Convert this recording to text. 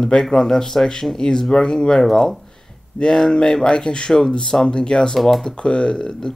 The background abstraction is working very well. Then maybe I can show you something else about the